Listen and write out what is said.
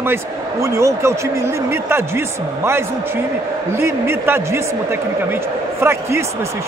Mas o União, que é um time limitadíssimo, mais um time limitadíssimo tecnicamente, fraquíssimo esse.